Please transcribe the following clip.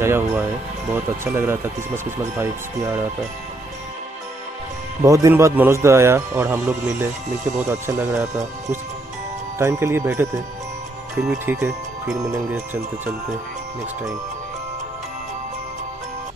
सजाया हुआ है, बहुत अच्छा लग रहा था। Christmas Christmas vibes भी आ रहा था। बहुत दिन बाद मनोज दा आया और हम लोग मिले, मिलके बहुत अच्छा लग रहा था। कुछ टाइम के लिए बैठे थे, फिर भी ठीक है, फिर मिलेंगे चलते चलते नेक्स्ट टाइम।